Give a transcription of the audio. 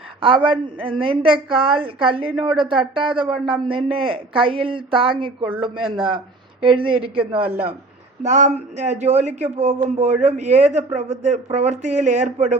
അവൻ നിന്റെ കാൽ കല്ലിനോട് തട്ടാതെ വണ്ണം നിന്നെ കയ്യിൽ താങ്ങിക്കൊള്ളും എന്ന് എഴുതിയിരിക്കുന്നുവല്ലോ. നാം ജോലിക്ക് പോകുമ്പോഴും ഏത് പ്രവൃത്തിയിൽ ഏർപ്പെടും.